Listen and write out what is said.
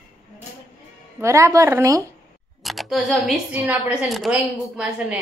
બરાબર નહીં? તો જો મિસ્ત્રીનો આપણે છે ને ડ્રોઈંગ બુકમાં છે ને.